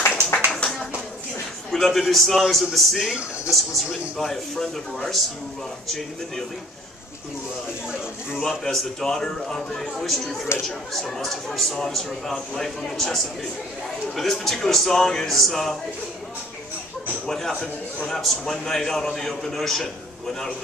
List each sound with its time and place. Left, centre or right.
0.6 s a sound: left
1.7 s speech: centre
8.5 s a man's voice: centre
17.3 s a man's voice: centre